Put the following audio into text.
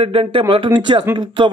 రెడ్డి అంటే మొదటి నుంచి అసంతృప్తితో.